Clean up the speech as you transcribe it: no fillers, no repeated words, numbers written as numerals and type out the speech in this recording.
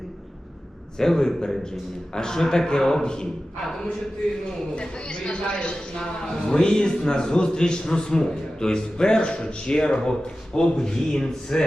Це випередження. А що таке обгін? А, тому що ти, ну, виїжджаєш на. Виїзд на зустрічну смугу. Тобто, в першу чергу, обгін — це.